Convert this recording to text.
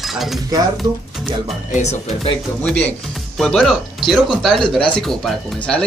A Ricardo y Albán. Eso, perfecto, muy bien. Pues bueno, quiero contarles, ¿verdad? Así como para comenzar la